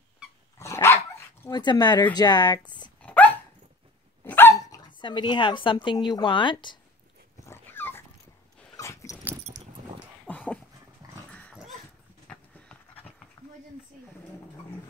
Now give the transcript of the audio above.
Yeah. What's the matter, Jax? Somebody have something you want? Oh. Emergency.